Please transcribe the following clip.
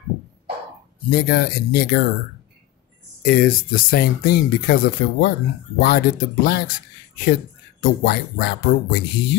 Nigga and nigger is the same thing, because if it wasn't, why did the blacks hit the white rapper when he